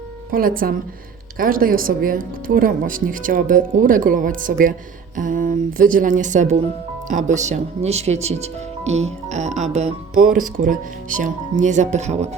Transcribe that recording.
Polecam każdej osobie, która właśnie chciałaby uregulować sobie wydzielanie sebum, aby się nie świecić i aby pory skóry się nie zapychały.